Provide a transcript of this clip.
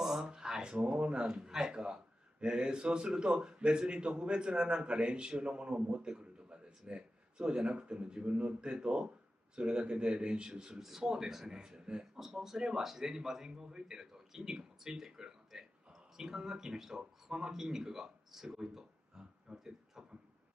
はい。そうなんですか。そうすると別に特別ななんか練習のものを持ってくるとかですね、そうじゃなくても自分の手とそれだけで練習するということになりますよね。そうすれば自然にバジングを吹いてると筋肉もついてくるので、金管楽器の人はここの筋肉がすごいと言われてて、多分。